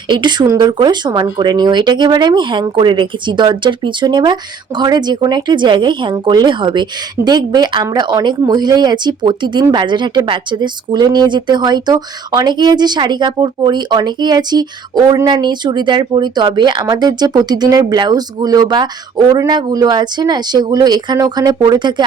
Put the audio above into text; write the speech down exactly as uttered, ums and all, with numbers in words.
একটু সুন্দর করে সমান করে নিও। এটাকে এবারে আমি হ্যাং করে রেখেছি দরজার পিছনে বা ঘরে যে কোনো একটা জায়গায় হ্যাং করলে হবে। দেখবে আমরা অনেক মহিলাই আছি, প্রতিদিন বাজারহাটে বাচ্চাদের স্কুলে নিয়ে যেতে হয়, তো অনেকেই আছে শাড়ি কাপড় পরি, অনেকেই আছি ওড়না নিয়ে চুড়িদার পরি। তবে আমাদের যে প্রতিদিনের ব্লাউজগুলো বা ওড়নাগুলো আছে না, সেগুলো এখানে ওখানে পড়ে থাকে।